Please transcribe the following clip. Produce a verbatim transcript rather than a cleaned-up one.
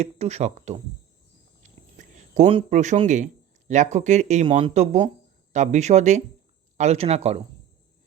একটু শক্ত। কোন প্রসঙ্গে লেখকের এই মন্তব্য তা বিশদে আলোচনা করো।